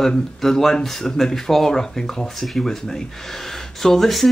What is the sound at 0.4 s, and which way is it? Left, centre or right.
Speech, centre.